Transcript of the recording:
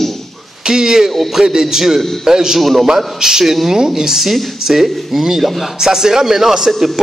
Qui est auprès de Dieu un jour normal, chez nous ici, c'est 1000 ans. Ça sera maintenant à cette époque.